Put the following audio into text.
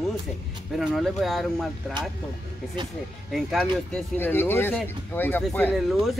Luce, pero no le voy a dar un maltrato. Es ese. En cambio, usted sí le luce, usted sí le luce.